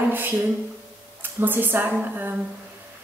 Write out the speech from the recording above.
Einfielen, muss ich sagen,